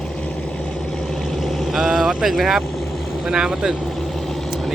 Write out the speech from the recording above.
วัดตึกนะครับ มะนาววัดตึก